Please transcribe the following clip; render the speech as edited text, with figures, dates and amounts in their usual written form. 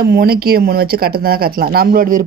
3 கீழே 3 வச்சு கட்டுறதுனா கட்டலாம், நம்மளோட விருப்பம்.